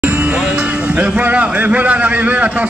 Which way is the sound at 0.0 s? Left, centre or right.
Right.